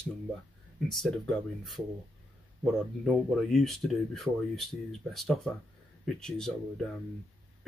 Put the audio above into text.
Number instead of going for what I used to do before. I used to use best offer, which is I would